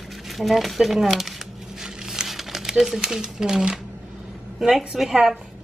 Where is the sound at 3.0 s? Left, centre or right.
Centre.